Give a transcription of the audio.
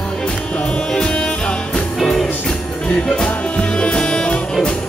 Everybody.